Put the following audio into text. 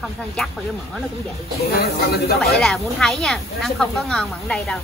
Không săn chắc và cái mỡ nó cũng vậy. Có vẻ là muốn thấy nha, ăn không có ngon bằng ở đây đâu.